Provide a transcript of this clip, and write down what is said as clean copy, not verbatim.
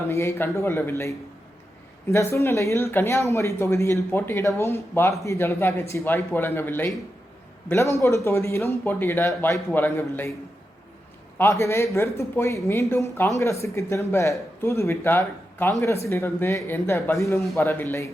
கண்டுகொள்ளவில்லை. இந்த சூழ்நிலையில் கன்னியாகுமரி தொகுதியில் போட்டியிடவும் பாரதிய ஜனதா கட்சி வாய்ப்பு வழங்கவில்லை. விளவங்கோடு தொகுதியிலும் போட்டியிட வாய்ப்பு வழங்கவில்லை. ஆகவே வெறுத்து போய் மீண்டும் காங்கிரசுக்கு திரும்ப தூதுவிட்டார். காங்கிரஸிலிருந்து எந்த பதிலும் வரவில்லை.